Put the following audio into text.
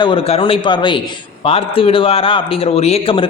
ஒரு கருணை பார்வை பார்த்து விடுவாரா அப்படிங்கிற ஒரு ஏக்கம்.